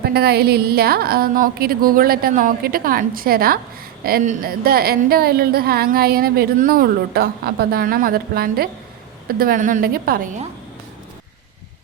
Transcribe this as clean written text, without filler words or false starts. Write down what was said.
എന്റെ കയ്യിലില്ല. നോക്കിയിട്ട് ഗൂഗിളിലൊക്കെ നോക്കിയിട്ട് കാണിച്ചു തരാം. ഇത് എന്റെ കയ്യിലുള്ളത് ഹാങ് ആയി ഇങ്ങനെ വരുന്നുള്ളൂ കേട്ടോ. അപ്പോൾ അതാണ് മദർ പ്ലാന്റ്. ഇത് വേണമെന്നുണ്ടെങ്കിൽ പറയാം.